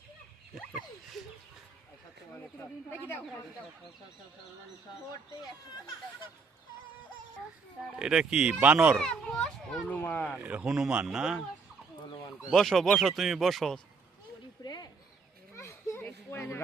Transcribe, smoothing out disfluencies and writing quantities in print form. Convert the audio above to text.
এটা কি বানর? হনুমান। হনুমান না? বসো বসো, তুমি বসো।